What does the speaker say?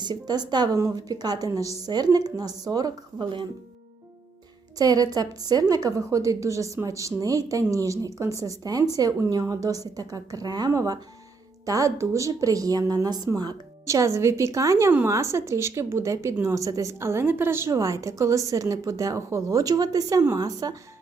Та ставимо випікати наш сирник на 40 хвилин. Цей рецепт сирника виходить дуже смачний та ніжний. Консистенція у нього досить така кремова та дуже приємна на смак. Під час випікання маса трішки буде підноситись, але не переживайте, коли сирник буде охолоджуватися, маса